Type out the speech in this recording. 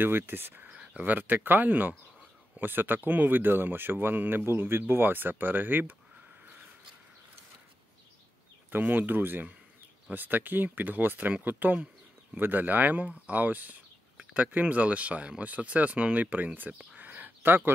Дивитись вертикально, ось отаку ми видалимо, щоб не відбувався перегиб. Тому, друзі, ось такі під гострим кутом видаляємо, а ось під таким залишаємо. Ось оце основний принцип. Також